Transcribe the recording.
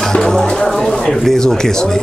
冷蔵ケースに。